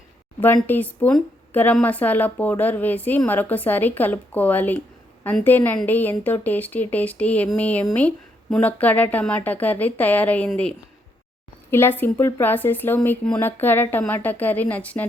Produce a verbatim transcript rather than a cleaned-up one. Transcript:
One teaspoon garam masala powder వేసి మరొకసారి కలుపుకోవాలి. అంతేనండి, ఎంతో టేస్టీ టేస్టీ ఎమ్మీ ఎమ్మీ మునక్కాడ టమాటా కర్రీ తయారైంది. ఇలా సింపుల్ ప్రాసెస్లో మీకు మునక్కాడ టమాటా కర్రీ నచ్చిన.